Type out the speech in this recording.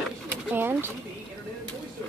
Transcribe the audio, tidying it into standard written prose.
And